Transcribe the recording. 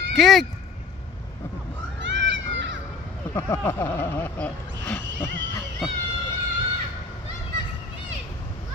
Kick!